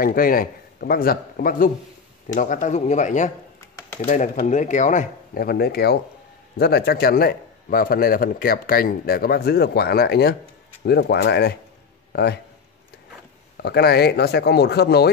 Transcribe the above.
Cành cây này các bác giật, các bác rung thì nó có tác dụng như vậy nhé. Thì đây là cái phần lưỡi kéo này, đây phần lưỡi kéo rất là chắc chắn đấy. Và phần này là phần kẹp cành để các bác giữ được quả lại nhé, giữ được quả lại này. Đây. Ở cái này ấy, nó sẽ có một khớp nối.